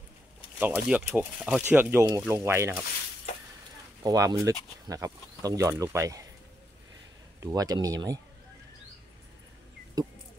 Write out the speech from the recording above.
ต้องเอาเชือกโยงลงไว้นะครับ เพราะว่ามันลึกนะครับ ต้องหย่อนลงไป ดูว่าจะมีไหม